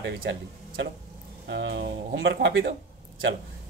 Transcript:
વિચારી લઈએ. ચલો, હોમવર્કમાં આપી દઉં. ચલો.